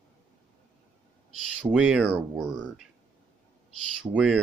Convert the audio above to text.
Swear word. Swear.